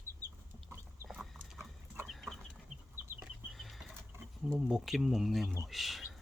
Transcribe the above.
뭐 먹긴 먹네 뭐. 씨.